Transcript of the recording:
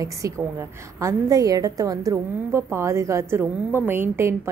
மெக்சிகோங்க. அந்த இடத்த வந்து ரொம்ப பாதுகாத்து ரொம்ப மெயின்டைன்.